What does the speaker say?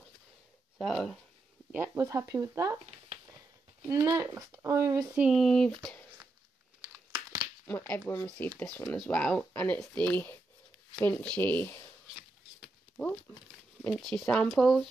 So, yeah, was happy with that. Next, I received, well, everyone received this one as well, and it's the Vincci samples.